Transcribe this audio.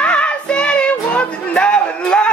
I said it wasn't love.